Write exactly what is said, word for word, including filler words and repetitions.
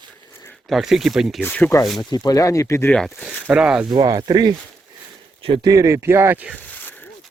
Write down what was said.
Так, скільки пеньків? Шукаю на цій поляні підряд. Раз, два, три, чотири, п'ять.